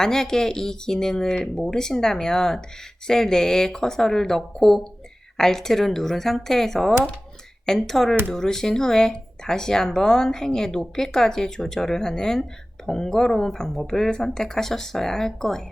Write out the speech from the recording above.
만약에 이 기능을 모르신다면 셀 내에 커서를 넣고 Alt를 누른 상태에서 엔터를 누르신 후에 다시 한번 행의 높이까지 조절을 하는 번거로운 방법을 선택하셨어야 할 거예요.